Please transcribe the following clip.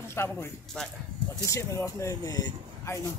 Så slapper du ikke. Nej. Og det ser man jo også med Ejner.